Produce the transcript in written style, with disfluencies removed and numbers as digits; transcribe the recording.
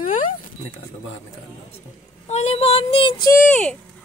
निकाल लो, बाहर निकाल लो इसको। अरे बाप नीचे।